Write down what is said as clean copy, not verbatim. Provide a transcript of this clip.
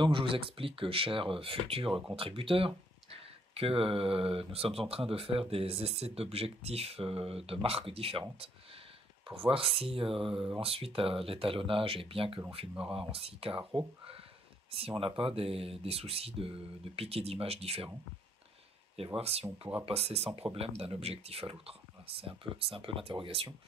Donc je vous explique, chers futurs contributeurs, que nous sommes en train de faire des essais d'objectifs de marques différentes pour voir si ensuite à l'étalonnage, et bien que l'on filmera en 6K RAW, si on n'a pas des soucis de piqué d'images différents, et voir si on pourra passer sans problème d'un objectif à l'autre. C'est un peu l'interrogation.